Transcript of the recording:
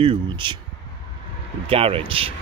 Huge garage.